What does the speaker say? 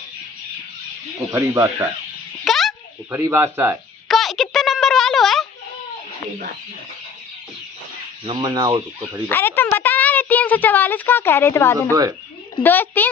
कुफरी बादशाह। का? कुफरी बादशाह है। कितने नंबर वालो है? नंबर ना हो तो कुफरी। अरे तुम बता ना रहे 344 का कह रहे थे बाद में। 2 3।